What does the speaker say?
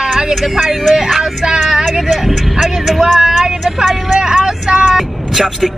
I get the party lit outside. I get the wine. I get the party lit outside. Chopstick.